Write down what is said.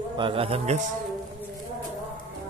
Pakasan guys.